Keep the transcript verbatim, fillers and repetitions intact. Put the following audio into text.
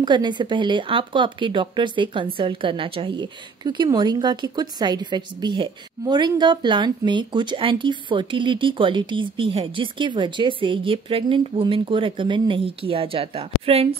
करने से पहले आपको आपके डॉक्टर से कंसल्ट करना चाहिए, क्योंकि मोरिंगा के कुछ साइड इफेक्ट्स भी है। मोरिंगा प्लांट में कुछ anti fertility qualities भी है, जिसके वजह से ये प्रेग्नेंट वुमेन को रेकमेंड नहीं किया जाता। फ्रेंड्स।